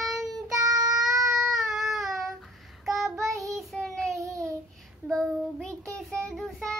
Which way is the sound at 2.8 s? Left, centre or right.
Centre.